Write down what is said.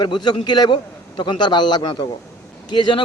ভূত যখন কিলাইবো তখন তো আর ভালো লাগবে না তোকে। কে যেন।